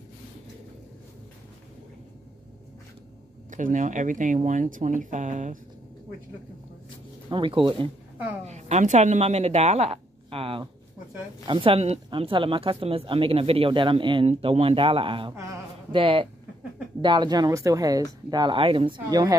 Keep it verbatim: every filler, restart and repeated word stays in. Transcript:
Cause now everything one twenty-five. What you looking for? I'm recording. Oh. I'm telling them I'm in the dollar aisle. What's that? I'm telling I'm telling my customers I'm making a video that I'm in the one dollar aisle. Uh, that Dollar General still has dollar items. You don't have.